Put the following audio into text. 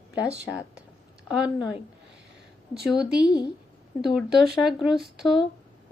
Plus 7। অন্বয়, যদি দুর্দশাগ্রস্ত।